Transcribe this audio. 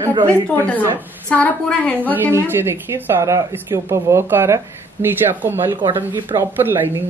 Total सारा पूरा handwork है। नीचे देखिए सारा इसके ऊपर वर्क आ रहा है, नीचे आपको मल कॉटन की प्रॉपर लाइनिंग।